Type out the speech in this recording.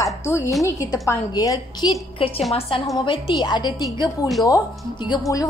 Tu ini kita panggil kit kecemasan homeopati. Ada 30. 30.